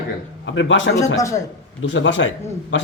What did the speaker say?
আপনার বাসা কোথায়? বাসায়। দুশো বাসায়।